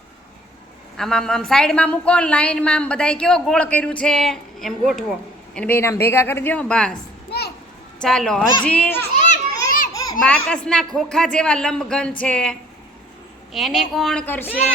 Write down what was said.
આમ આમ આમ સાઈડમાં મૂકો, લાઈનમાં આમ બધાએ કેવો ગોળ કર્યું છે એમ ગોઠવો. એને બે આમ ભેગા કરી દો, બસ. ચાલો, હજી બાકસના ખોખા જેવા લંબઘન છે, એને કોણ કરશે?